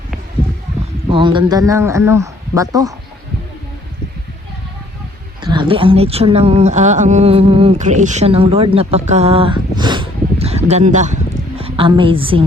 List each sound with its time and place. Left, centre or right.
1.1 s speech: centre
5.4 s speech: centre